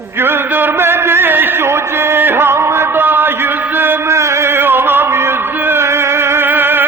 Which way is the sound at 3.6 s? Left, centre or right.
Right.